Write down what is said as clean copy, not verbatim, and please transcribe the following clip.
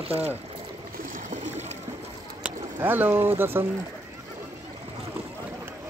त। हेलो दर्शन।